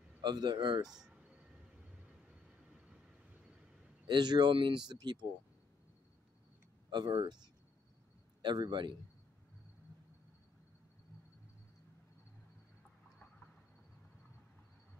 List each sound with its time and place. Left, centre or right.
0.2 s speech: right
0.8 s a sound: centre
4.1 s speech: right
6.9 s speech: right
8.4 s speech: right